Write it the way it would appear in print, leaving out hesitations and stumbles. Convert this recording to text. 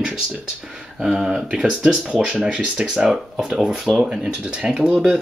Interested, because this portion actually sticks out of the overflow and into the tank a little bit.